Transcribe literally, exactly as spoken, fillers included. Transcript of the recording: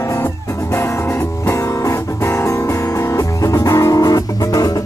(no speech)